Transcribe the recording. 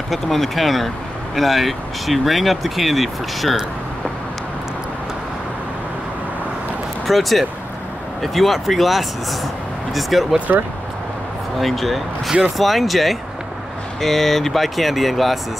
Put them on the counter, and she rang up the candy for sure. Pro tip, if you want free glasses, you just go to what store? Flying J. You go to Flying J and you buy candy and glasses.